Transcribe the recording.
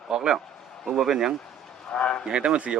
ออกแล้วบ่เป็นหยัง อย่าให้แต่มันเสีย